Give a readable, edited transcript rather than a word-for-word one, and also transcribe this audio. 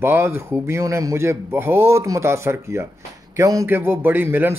बाज़ खूबियों ने मुझे बहुत मुतासर किया, क्योंकि वो बड़ी मिलन।